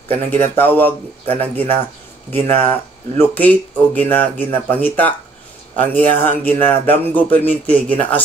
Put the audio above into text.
Kanang ginatawag, kanang gina locate o ginapangita ang iyahang ginadamgo perminti, gina.